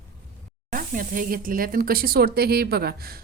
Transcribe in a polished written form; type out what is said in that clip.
मी आता हे घेतलेले आहेत आणि कशी सोडते हे बघा.